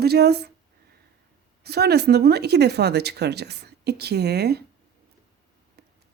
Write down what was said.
Alacağız. Sonrasında bunu iki defa da çıkaracağız. 2.